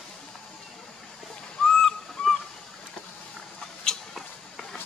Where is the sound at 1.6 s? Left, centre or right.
Centre.